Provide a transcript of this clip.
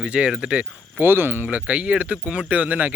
விஜய் இருந்துட்டு போதும், உங்களை கையெடுத்து கும்பிட்டு வந்து நான்.